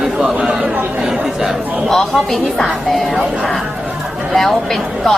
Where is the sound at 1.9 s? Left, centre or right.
Centre.